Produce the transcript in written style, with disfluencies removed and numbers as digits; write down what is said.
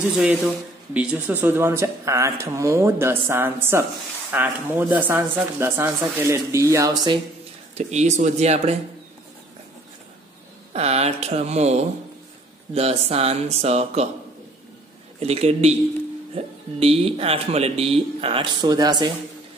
જોઈએ તો બીજું શું શોધવાનું છે? આઠમો દશાંશક. આઠમો દશાંશક, દશાંશક એટલે ડી આવશે, તો એ શોધીએ આપણે. આઠમો દશાંશક એટલે કે ડી, ડી આઠમો એટલે ડી 8 શોધાશે.